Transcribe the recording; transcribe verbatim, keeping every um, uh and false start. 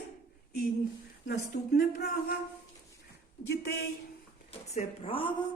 І наступне право дітей — це право.